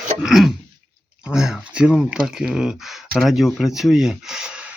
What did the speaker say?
В цілому так радіо працює.